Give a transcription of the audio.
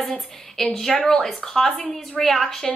In general is causing these reactions.